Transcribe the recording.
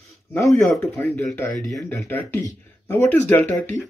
Now you have to find delta ID and delta T. Now what is delta T?